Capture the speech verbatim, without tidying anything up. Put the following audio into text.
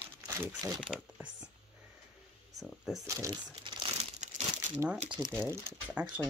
Pretty excited about this. So this is not too big. It's actually